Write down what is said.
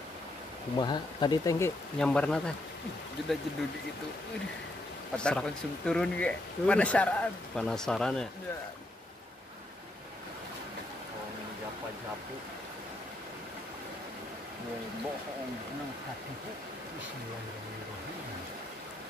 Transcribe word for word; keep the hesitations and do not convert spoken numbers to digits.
Kumaha tadi teh ge nyambarna teh? Jeda-jedud gitu. Otak Serak. Langsung turun ge. Penasaran. Penasaran ya. Ya. Oh, japa japu. Bohong nang hatiku. Bismillahirrahmanirrahim.